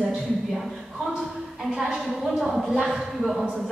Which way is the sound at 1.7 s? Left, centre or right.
Centre.